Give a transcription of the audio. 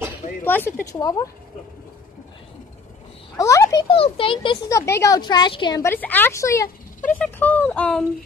Blessed with the Chihuahua. A lot of people think this is a big old trash can, but it's actually, what is it called?